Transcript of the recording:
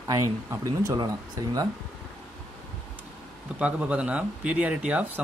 ஐன் அப்படின்னு சொல்லலாம். சரிங்களா? இப்போ பார்க்க பார்த்தோன்னா பீரியாரிட்டி ஆஃப்.